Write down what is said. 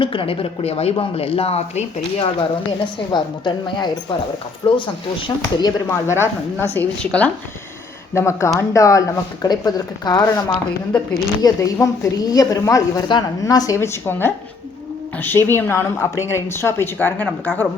நடைபெறக்கூடிய வைபவங்கள் எல்லாத்துலேயும் பெரியாழ்வார் வந்து என்ன செய்வார், முதன்மையாக இருப்பார். அவருக்கு அவ்வளோ சந்தோஷம். பெரிய பெருமாள் வரார், நல்லா சேவிச்சுக்கலாம். நமக்கு ஆண்டாள் நமக்கு கிடைப்பதற்கு காரணமாக இருந்த பெரிய தெய்வம், பெரிய பெருமாள் இவர் தான். நன்னா சேவிச்சுக்கோங்க. ஸ்ரீவியும் நானும் அப்படிங்கிற இன்ஸ்டா பேஜுக்காரங்க நம்மளுக்காக ரொம்ப.